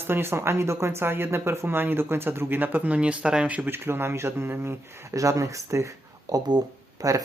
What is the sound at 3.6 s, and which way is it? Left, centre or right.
Speech, right.